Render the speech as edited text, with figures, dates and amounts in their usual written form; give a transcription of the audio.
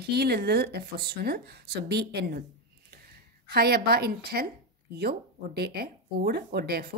Hele led er forsvundet, så B er 0. Har jeg bare en tal? Jo, og det er 8, og derfor.